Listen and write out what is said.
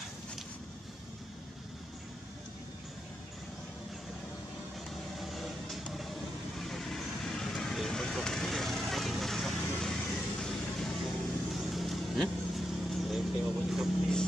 គេមកវិញគ្រប់គ្នា។